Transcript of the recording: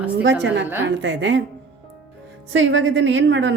ತುಂಬ ಚೆನ್ನಾಗಿ ಕಾಣ್ತಾ ಇದೆ. ಸೊ ಇವಾಗ ಇದನ್ನು ಏನು ಮಾಡೋಣ?